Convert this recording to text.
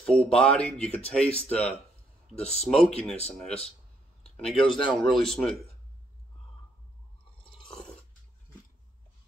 Full-bodied, you could taste the smokiness in this, and it goes down really smooth.